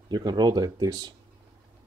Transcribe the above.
You can rotate this.